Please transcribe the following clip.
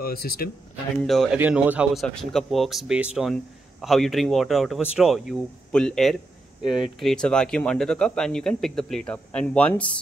system, and everyone knows how a suction cup works based on how you drink water out of a straw. You pull air, it creates a vacuum under the cup, and you can pick the plate up. And once